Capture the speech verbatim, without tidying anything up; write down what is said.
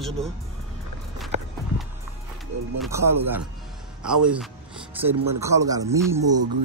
The Monte Carlo got a, I always say the Monte Carlo got a mean mug.